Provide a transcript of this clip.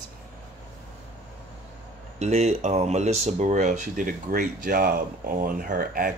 Melissa Burrell, she did a great job on her acting.